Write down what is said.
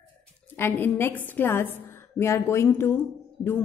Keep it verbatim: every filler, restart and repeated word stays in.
And in next class we are going to do.